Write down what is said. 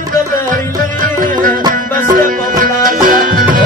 د لرې لرې بس دی په خوله شه.